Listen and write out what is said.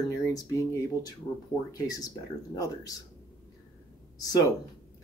Veterinarians being able to report cases better than others. So,